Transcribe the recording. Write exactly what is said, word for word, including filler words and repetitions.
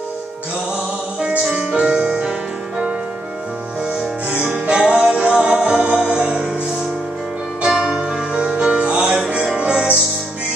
God's been good in my life. I've been blessed.